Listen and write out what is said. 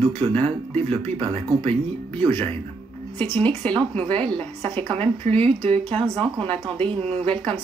Monoclonal développé par la compagnie Biogen. C'est une excellente nouvelle. Ça fait quand même plus de 15 ans qu'on attendait une nouvelle comme